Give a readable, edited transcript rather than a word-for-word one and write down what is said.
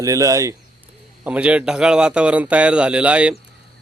झालेलं आहे, म्हणजे ढगाळ वातावरण तयार झालेलं आहे.